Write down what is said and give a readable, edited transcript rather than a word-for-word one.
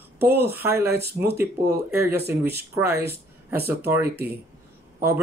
Paul highlights multiple areas in which Christ has authority over.